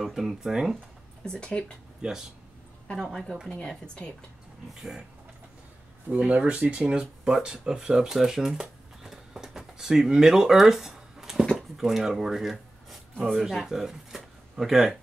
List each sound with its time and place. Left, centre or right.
0.0 s speech: centre
1.2 s speech: centre
2.0 s speech: centre
2.9 s a woman's voice: centre
6.0 s speech: right; by 15.0 s centre